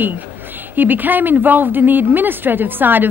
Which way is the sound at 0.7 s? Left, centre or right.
Right.